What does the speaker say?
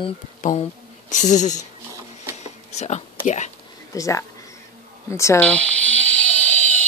Boom. So, yeah, there's that. And so.